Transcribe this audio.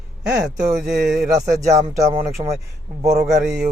হ্যাঁ, তো ওই যে রাস্তায় জ্যাম টাম অনেক সময় বড় গাড়ি।